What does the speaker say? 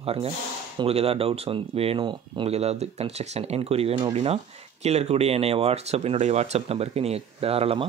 பாருங்கள். உங்களுக்கு ஏதாவது டவுட்ஸ் வந்து வேணும், உங்களுக்கு ஏதாவது கன்ஸ்ட்ரக்ஷன் என்கொயரி வேணும் அப்படின்னா கீழே இருக்கக்கூடிய என்னுடைய வாட்ஸ்அப் நம்பருக்கு நீங்கள் தாராளமாக.